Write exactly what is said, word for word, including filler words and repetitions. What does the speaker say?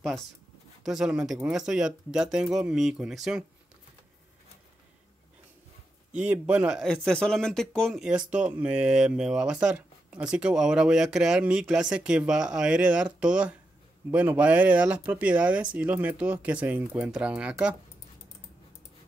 Pass. Entonces solamente con esto ya, ya tengo mi conexión. Y bueno, este solamente con esto me, me va a bastar. Así que ahora voy a crear mi clase que va a heredar todas, bueno, va a heredar las propiedades y los métodos que se encuentran acá.